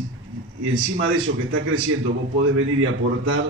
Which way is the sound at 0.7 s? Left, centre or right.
Right.